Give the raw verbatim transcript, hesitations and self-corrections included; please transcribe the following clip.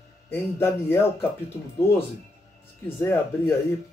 Em Daniel capítulo doze, se quiser abrir aí.